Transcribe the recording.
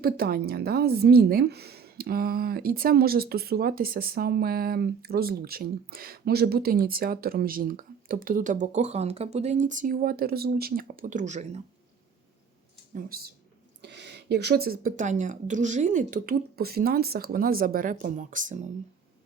Питання, да, зміни. І це може стосуватися саме розлучень. Може бути ініціатором жінка. Тобто тут або коханка буде ініціювати розлучення, або дружина. Ось. Якщо це питання дружини, то тут по фінансах вона забере по максимуму.